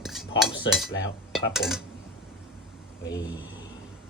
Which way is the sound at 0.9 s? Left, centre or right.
Left.